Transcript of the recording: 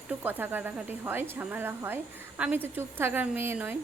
একটু কথা কাটাকাটি হয়, ঝামেলা হয়। আমি তো চুপ থাকার মেয়ে নই।